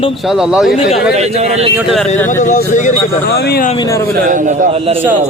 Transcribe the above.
ഇൻഷാ അല്ലാഹ്, അള്ളാഹു ഈ ഖിദ്മത്ത് അള്ളാഹു സ്വീകരിക്കട്ടെ. ആമീൻ ആമീൻ യാ റബ്ബൽ ആലമീൻ. ഇൻഷാ അല്ലാഹ്.